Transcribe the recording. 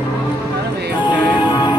That'll be okay.